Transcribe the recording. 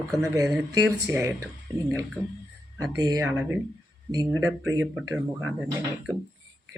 കൊടുക്കുന്ന വേദന തീർച്ചയായിട്ടും നിങ്ങൾക്കും അതേ അളവിൽ നിങ്ങളുടെ പ്രിയപ്പെട്ട മുഖാന്തരം നിങ്ങൾക്കും.